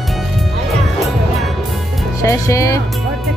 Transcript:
Saib seb.